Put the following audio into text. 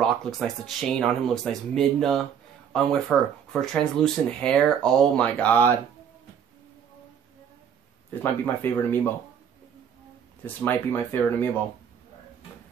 Rock looks nice. The chain on him looks nice. Midna, with her translucent hair. Oh my god. This might be my favorite amiibo. This might be my favorite amiibo.